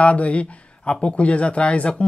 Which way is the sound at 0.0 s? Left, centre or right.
Left.